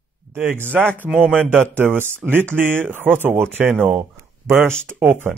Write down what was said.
The exact moment that the Litli Hrutur volcano burst open.